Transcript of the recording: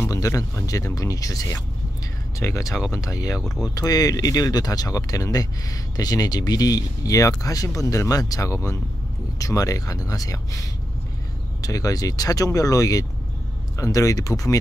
분들은 언제든 문의 주세요. 저희가 작업은 다 예약으로 토요일, 일요일도 다 작업되는데 대신에 이제 미리 예약하신 분들만 작업은 주말에 가능하세요. 저희가 이제 차종별로 이게 안드로이드 부품이